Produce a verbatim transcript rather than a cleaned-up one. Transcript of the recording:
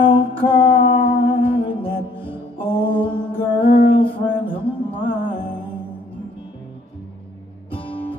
Old car and that old girlfriend of mine.